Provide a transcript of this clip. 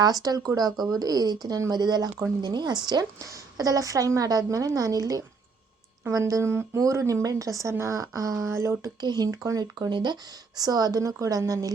ಲಾಸ್ಟಲ್ಲಿ ಕೂಡ ಹಾಕೋಬೋದು. ಈ ರೀತಿ ನಾನು ಮಧ್ಯದಲ್ಲಿ ಹಾಕ್ಕೊಂಡಿದ್ದೀನಿ ಅಷ್ಟೇ. ಅದೆಲ್ಲ ಫ್ರೈ ಮಾಡಾದಮೇಲೆ ನಾನಿಲ್ಲಿ ಒಂದು 3 ನಿಂಬೆಹಣ್ಣು ರಸನ ಲೋಟಕ್ಕೆ ಹಿಂಡ್ಕೊಂಡು ಇಟ್ಕೊಂಡಿದ್ದೆ. ಸೊ ಅದನ್ನು ಕೂಡ ನಾನಿಲ್ಲಿ.